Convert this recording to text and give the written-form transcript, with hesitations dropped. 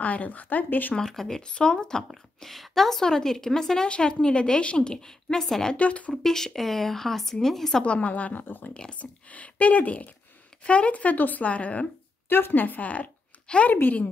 Ayrılıqda 5 marka verdi. Sualı tapırıq. Daha sonra deyir ki, məsələnin şərtini elə dəyişin ki, məsələ 4 vur 5 hasilinin hesablamalarına uyğun gəlsin. Belə deyək. Fərid və dostları 4 nəfər hər birində